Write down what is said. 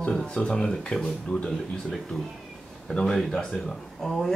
So sometimes the cat will use the leg to. I don't know whether it does that or not. Oh.